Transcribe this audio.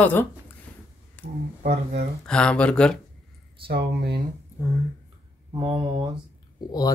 होतो. बर्गर. हाँ, burger. Chowmein, momos.